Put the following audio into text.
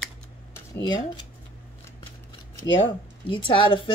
Yeah. Yeah. You tired of